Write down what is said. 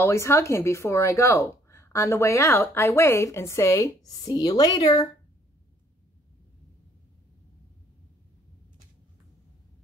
Always hug him before I go. On the way out, I wave and say, see you later.